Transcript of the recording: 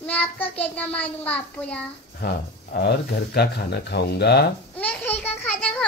मैं आपका कहना मानूंगा पूरा। हाँ, और घर का खाना खाऊंगा। मैं घर का खाना।